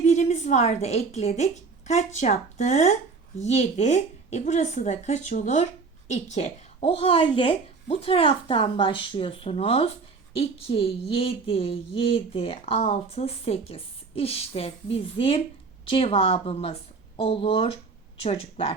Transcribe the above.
Birimiz vardı, ekledik. Kaç yaptı? 7. Burası da kaç olur? 2. O halde bu taraftan başlıyorsunuz. 2, 7, 7, 6, 8. İşte bizim cevabımız olur çocuklar.